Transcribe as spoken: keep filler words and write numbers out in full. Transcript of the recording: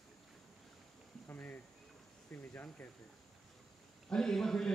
हमें सिमी जान कहते हैं। अली, एक बार फिर।